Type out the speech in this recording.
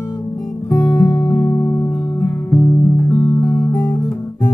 (no speech)